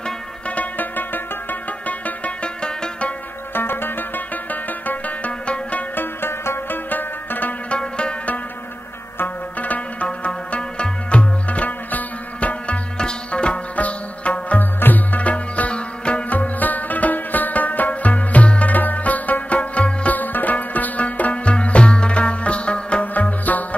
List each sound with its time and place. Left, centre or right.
0.5 s music: left
3.5 s music: left
5.9 s music: left
6.9 s zither: left
7.7 s music: left
9.2 s zither: left
14.6 s sitar: left
20.2 s music: left
23.1 s music: left